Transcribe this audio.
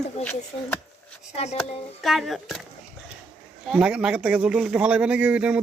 নাকের থেকে জল টল একটু ফালাইবে নাকি ওইটার মধ্যে?